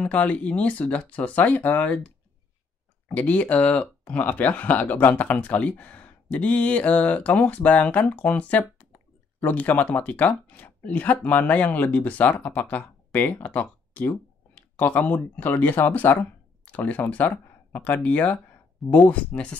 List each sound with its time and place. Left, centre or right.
0.0 s speech: centre
3.1 s speech: centre